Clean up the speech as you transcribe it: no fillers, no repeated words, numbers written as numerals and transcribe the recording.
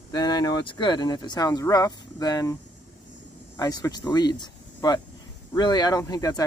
then I know it's good. And if it sounds rough, then I switch the leads. But really, I don't think that's